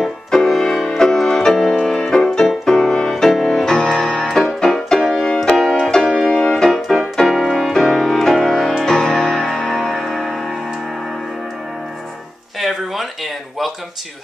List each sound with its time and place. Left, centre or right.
0.5 s music: centre
5.5 s music: centre
6.3 s keyboard: left
6.6 s keyboard: centre
8.8 s music: centre
12.5 s a sound: centre